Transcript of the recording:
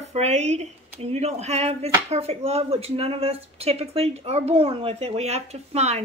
Afraid and you don't have this perfect love, which none of us typically are born with it, we have to find.